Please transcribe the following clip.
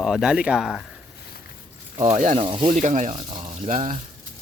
Oh, dali ka. Oh, ayan oh, huli ka ngayon. Oh, di ba?